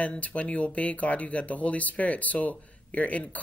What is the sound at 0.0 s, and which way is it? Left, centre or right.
Speech, left.